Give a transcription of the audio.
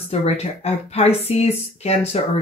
The Pisces, Cancer, or